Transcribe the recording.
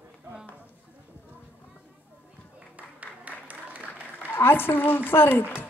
عزف المنفرد.